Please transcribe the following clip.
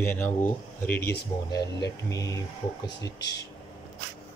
है ना वो रेडियस बोन है। Let me focus it.